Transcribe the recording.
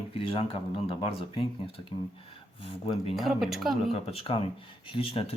Filiżanka wygląda bardzo pięknie, z takimi wgłębieniami, Kropeczkami. W ogóle kropeczkami. Śliczne.